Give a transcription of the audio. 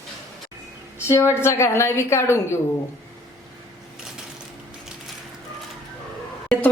शेवटचा घाणा बी काढून घेऊ.